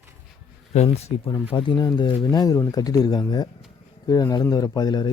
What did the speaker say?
Friends, இப்போ நம்ம பார்த்தீங்கன்னா இந்த விநாயகர் ஒன்று கட்டிட்டு இருக்காங்க. கீழே நடந்து வர பாதையில்.